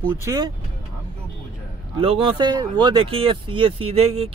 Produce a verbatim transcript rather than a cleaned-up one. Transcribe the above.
पूछिए हम क्यों पूछे? लोगों से। वो देखिए, ये, ये सीधे।